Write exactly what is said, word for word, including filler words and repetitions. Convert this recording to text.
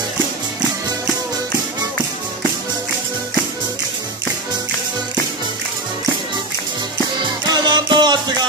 Cada botta.